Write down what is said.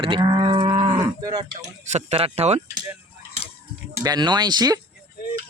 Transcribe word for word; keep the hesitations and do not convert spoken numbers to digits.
सत्तर अठ्ठावन्न ब्याण्णव ऐंशी.